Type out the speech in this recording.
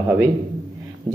হবে।